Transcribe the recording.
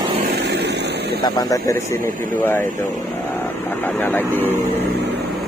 Kita pantau dari sini dulu itu kakaknya lagi.